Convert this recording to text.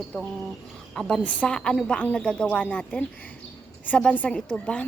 Itong bansa, ano ba ang nagagawa natin? Sa bansang ito ba?